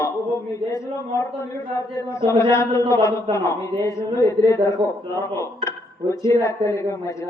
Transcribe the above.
ఓహో, మీ దేశంలో మోడతో నీరు ట్రాప్ చేయడం. సుఖశాంతులతో బతుకుతున్నాం. మీ దేశంలో ఎదురే దొరకవు. దొరకవు. వచ్చి రక్తానికి మంచి.